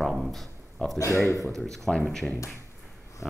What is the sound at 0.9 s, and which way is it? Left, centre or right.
Speech, left.